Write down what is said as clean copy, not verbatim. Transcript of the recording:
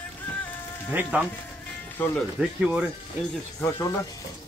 བེག་དང་ཤོལ་ཌར་བེག་ཁྱི་འོ་རེ་ཨིན་ཅི་ཕྱོ་ཤོལ་ཌར།